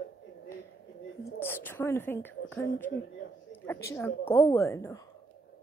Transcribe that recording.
I'm just trying to think of a country. Actually, I'm going.